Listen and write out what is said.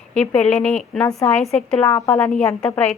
ఈ పెళ్ళిని నా సాయశక్తులా ఆపాలని ఎంత ప్రయత్నం.